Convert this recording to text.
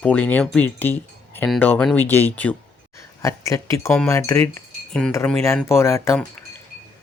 വീഴ്ത്തി ഐന്തോവൻ വിജയിച്ചു. Atletico Madrid Inter Milan പോരാട്ടം.